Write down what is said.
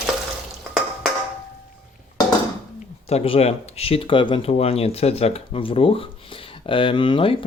Także sitko, ewentualnie cedzak w ruch. No i